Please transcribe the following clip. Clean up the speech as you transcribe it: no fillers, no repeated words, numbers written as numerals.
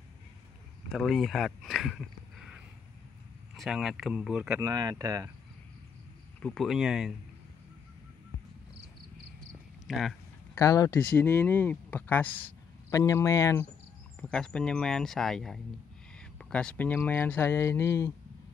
Terlihat sangat gembur karena ada pupuknya ini. Nah, kalau di sini ini bekas penyemaian saya ini. Bekas penyemaian saya ini.